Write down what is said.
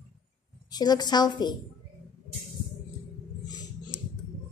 She looks healthy.